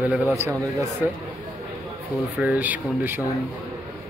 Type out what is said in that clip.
Available আছে আমাদের কাছে, full fresh condition.